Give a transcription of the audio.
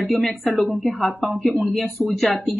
सर्दियों में अक्सर लोगों के हाथ पांव की उंगलियां सूज जाती हैं।